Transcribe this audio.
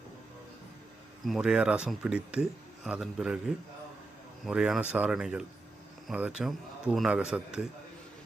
முறையாக ரசம் பிடித்து அதன் பிறகு முறையான சாரணைகள், அதாச்சும் பூநாக சத்து.